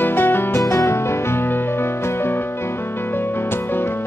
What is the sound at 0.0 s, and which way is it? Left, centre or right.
Music, left.